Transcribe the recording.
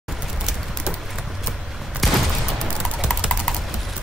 (no speech)